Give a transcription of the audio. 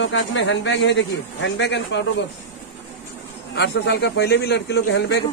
में हैंडबैग है, देखिए handbag and powder box. 800 साल का पहले भी लड़के लोग हैंडबैग।